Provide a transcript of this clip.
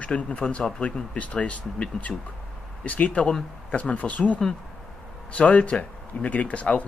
Stunden von Saarbrücken bis Dresden mit dem Zug. Es geht darum, dass man versuchen sollte, mir gelingt das auch.